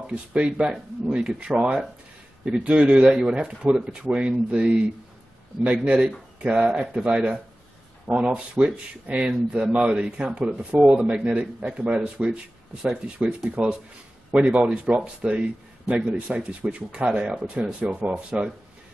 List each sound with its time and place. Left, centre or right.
0.0 s a man's voice: centre